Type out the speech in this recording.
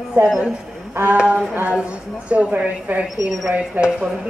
7, and still very, very keen and very playful.